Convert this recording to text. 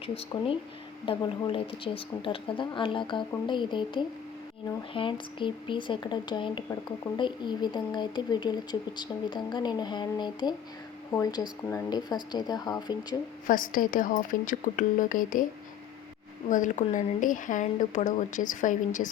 చూసుకొని double hold అయితే చేసుకుంటారు కదా, అలా కాకుండా ఇదైతే నేను హ్యాండ్స్కి పీస్ ఎక్కడ జాయింట్ పడుకోకుండా ఈ విధంగా అయితే వీడియోలో చూపించిన విధంగా నేను హ్యాండ్ అయితే హోల్డ్ చేసుకున్నాను అండి. ఫస్ట్ అయితే హాఫ్ ఇంచు కుట్లలోకి అయితే వదులుకున్నానండి. హ్యాండ్ పొడవు వచ్చేసి 5 ఇంచెస్.